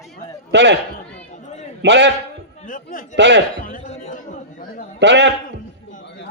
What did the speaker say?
तळ्यात, मळ्यात, तळ्यात, तळ्यात.